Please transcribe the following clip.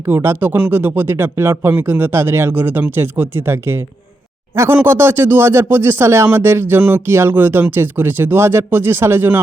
ওঠা, তখন কিন্তু প্রতিটা প্ল্যাটফর্মই কিন্তু তাদের অ্যালগোরিদম চেঞ্জ করতে থাকে। এখন কথা হচ্ছে 2025 সালে আমাদের জন্য কি অ্যালগোরিদম চেঞ্জ করেছে। 2025 সালের জন্য।